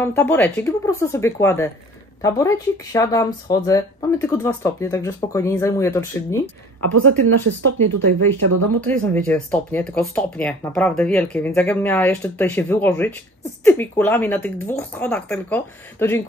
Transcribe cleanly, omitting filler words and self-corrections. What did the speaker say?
Mam taborecik i po prostu sobie kładę taborecik, siadam, schodzę. Mamy tylko 2 stopnie, także spokojnie, nie zajmuje to 3 dni. A poza tym nasze stopnie tutaj wejścia do domu to nie są, wiecie, stopnie, tylko stopnie, naprawdę wielkie, więc jak ja bym miała jeszcze tutaj się wyłożyć z tymi kulami na tych 2 schodach tylko, to dziękuję.